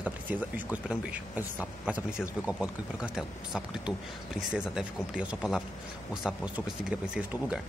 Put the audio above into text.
Da princesa e ficou esperando o beijo. Mas a princesa pegou a bola e correu para o castelo. O sapo gritou: "Princesa deve cumprir a sua palavra." O sapo passou a perseguir a princesa em todo lugar.